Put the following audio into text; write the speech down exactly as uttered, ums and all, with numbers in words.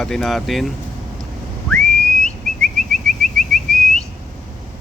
Natin.